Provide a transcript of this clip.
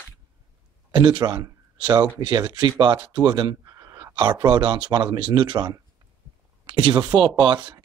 a neutron. So if you have a three-part, two of them are protons, one of them is a neutron. If you have a four-part,